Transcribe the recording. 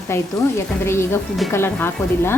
ಇತ್ತು, ಯಾಕಂದರೆ ಈಗ ಫುಡ್ ಕಲರ್ ಹಾಕೋದಿಲ್ಲ.